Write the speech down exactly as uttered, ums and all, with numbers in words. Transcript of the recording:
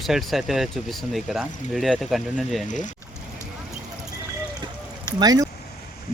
Sides అయితే చూపిస్తుంది ఇక్కడ. వీడియో అయితే కంటిన్యూ చేయండి. మైను.